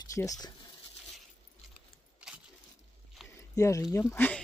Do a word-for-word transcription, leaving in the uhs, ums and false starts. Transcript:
Ест. Я же ем.